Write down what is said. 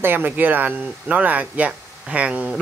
Tem này kia là nó là hàng.